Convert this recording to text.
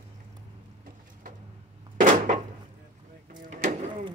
Make me a room.